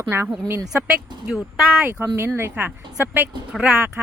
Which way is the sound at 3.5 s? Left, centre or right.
Centre.